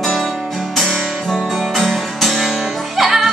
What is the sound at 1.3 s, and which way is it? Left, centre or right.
Music, centre.